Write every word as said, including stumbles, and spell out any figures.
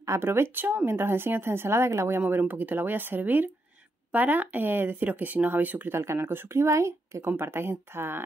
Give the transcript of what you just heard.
Aprovecho mientras os enseño esta ensalada, que la voy a mover un poquito, la voy a servir, para eh, deciros que si no os habéis suscrito al canal, que os suscribáis, que compartáis esta,